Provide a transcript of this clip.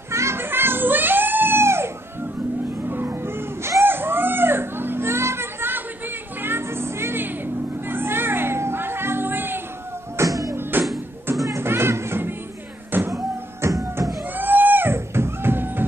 Happy Halloween! Woohoo! Whoever thought we'd be in Kansas City, Missouri on Halloween? We're happy to be here. Woo!